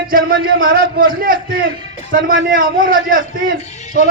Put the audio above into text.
जन्मंजय महाराज भोसले असतील, सन्माननीय अमोलराजे असतील,